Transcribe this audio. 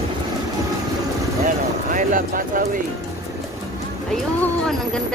Ayan o, I love Batawi. Ayun, ang ganda.